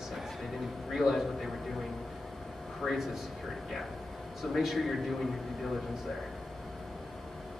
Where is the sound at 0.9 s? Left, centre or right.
Centre.